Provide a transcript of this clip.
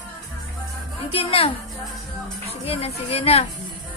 Hindi na. Sige na, sige na.